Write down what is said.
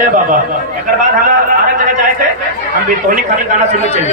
बाबा। एकर बाद हमरा आर जगह जाए के, हम भी तोहनी खातिर गाना सुनने चाहिए।